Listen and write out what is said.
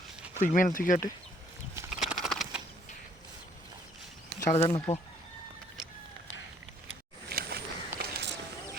தூக்கி மீனை தூக்கி காட்டு. சட சடன்னு போ.